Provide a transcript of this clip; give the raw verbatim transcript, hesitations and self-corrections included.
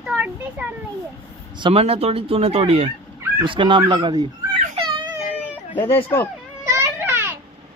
तोड़ दी सर नहीं है। समर ने तोड़ी, तूने तोड़ी है, उसका नाम लगा दी। दे दे इसको। तोड़ रहा है।